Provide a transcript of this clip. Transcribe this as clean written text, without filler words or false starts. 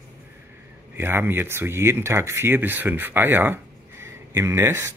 Wir haben jetzt so jeden Tag 4 bis 5 Eier im Nest.